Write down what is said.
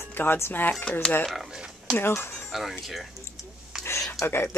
Godsmack, or is that? Oh, man. No. I don't even care. Okay.